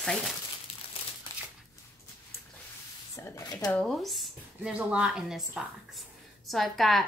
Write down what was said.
Exciting. So there are those. And there's a lot in this box. So I've got